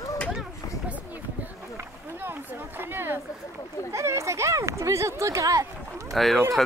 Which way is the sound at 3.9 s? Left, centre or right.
Right.